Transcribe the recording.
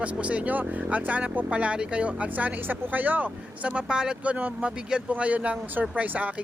Po sa inyo at sana po palari kayo at sana isa po kayo sa mapalad ko na mabigyan po ngayon ng surprise sa aking.